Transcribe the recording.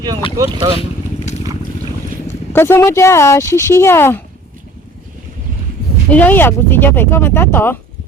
Có sao mà cha xí xí à? Rồi giờ cũng chỉ cho phải có mà ta tỏ.